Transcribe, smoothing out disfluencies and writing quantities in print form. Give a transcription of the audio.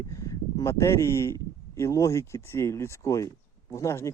Матерії і логіки цієї людської. Вона ж.